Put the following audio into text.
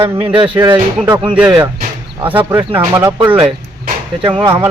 मेंढ्या शेळ्या विकून टाकून द्याव्या, असा प्रश्न आम्हाला पडला आहे. त्याच्यामुळं आम्हाला.